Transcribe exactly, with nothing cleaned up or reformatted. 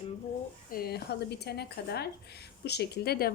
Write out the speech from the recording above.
Bu e, halı bitene kadar bu şekilde devam.